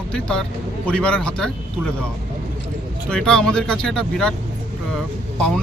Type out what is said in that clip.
তার পরিবারের হাতে তুলে দেওয়া। তো এটা আমাদের কাছে একটা বিরাট পাওনা।